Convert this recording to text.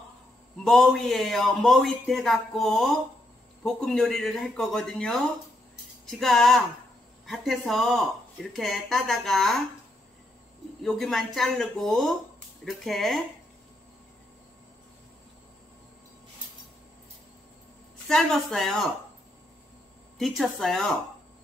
머위예요. 머위 해갖고 볶음 요리를 할 거거든요. 제가 밭에서 이렇게 따다가 여기만 자르고 이렇게 삶았어요. 데쳤어요.